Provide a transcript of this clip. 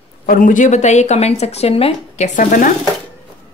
और मुझे बताइए कमेंट सेक्शन में कैसा बना।